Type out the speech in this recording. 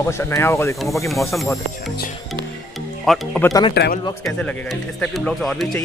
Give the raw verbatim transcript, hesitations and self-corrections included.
कुछ नया होगा दिखाऊंगा। बाकी मौसम बहुत अच्छा है आज। और बताना ट्रैवल ब्लॉग्स कैसे लगेगा, इस टाइप के ब्लॉग्स और भी चाहिए।